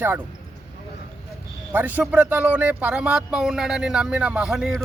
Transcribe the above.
పరిశుభ్రతలోనే పరమాత్మ ఉన్నాడని నమ్మిన మహనీయుడు.